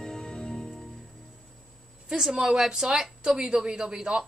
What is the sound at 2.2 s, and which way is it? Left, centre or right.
A woman's voice, right.